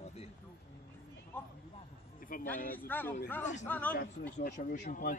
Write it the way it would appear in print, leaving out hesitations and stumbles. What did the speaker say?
Ti fa male l'adduttore. Cazzo ne so, c'avevo 50.